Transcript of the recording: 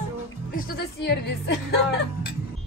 Что за сервис? Да.